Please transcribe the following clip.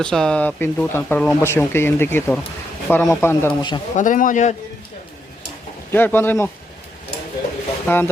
Sa pindutan para lumabas yung key indicator para mapaandar mo siya. Paandarin mo nga, Gerard. Gerard, paandarin mo. Paandar.